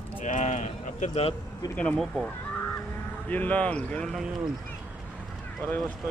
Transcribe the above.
Ayan. After that, pwede ka na mupo. Yun lang, ganun lang yun. Para iwas.